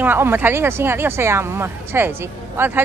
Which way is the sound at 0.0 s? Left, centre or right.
Centre.